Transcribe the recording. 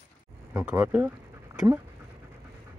You want to come up here? Come here.